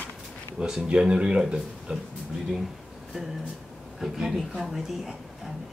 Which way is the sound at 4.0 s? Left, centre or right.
Centre.